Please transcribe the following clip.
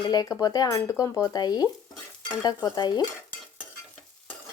లేకపోతే అంటుకొని పోతాయి, అంటకపోతాయి.